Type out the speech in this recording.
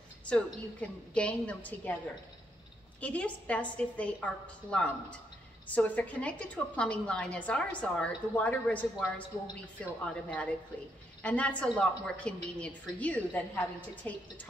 So you can gang them together. It is best if they are plumbed. So if they're connected to a plumbing line, as ours are, the water reservoirs will refill automatically. And that's a lot more convenient for you than having to take the top.